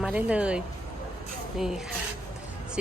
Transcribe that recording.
มาได้เลย นี่ค่ะ